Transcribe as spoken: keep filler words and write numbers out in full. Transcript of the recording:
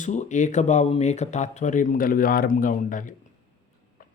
ఏకభావం, ఏక తాత్పర్యం గల వారంగా ఉండాలి.